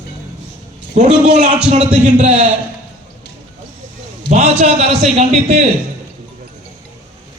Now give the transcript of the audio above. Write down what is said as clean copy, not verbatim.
கொடுங்கோல் ஆட்சி நடத்துகின்ற பாஜக அரசை கண்டித்து.